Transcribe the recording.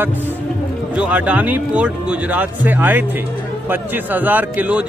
जो अडानी पोर्ट गुजरात से आए थे, 25,000 किलो।